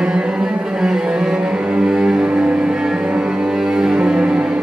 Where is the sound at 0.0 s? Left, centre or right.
Centre.